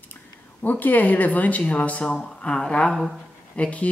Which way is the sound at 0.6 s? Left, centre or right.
Left.